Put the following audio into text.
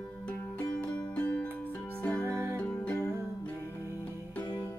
Subsiding away.